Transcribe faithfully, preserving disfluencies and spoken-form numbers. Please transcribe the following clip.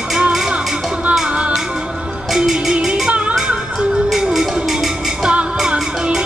希望子孙。